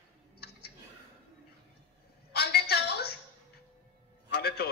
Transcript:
On the toes? On the toes.